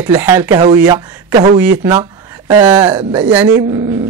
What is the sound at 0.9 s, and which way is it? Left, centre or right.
Speech, right.